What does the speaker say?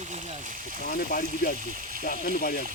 কানে বাড়ি দিবি আসবে, কানে বাড়ি আসবে।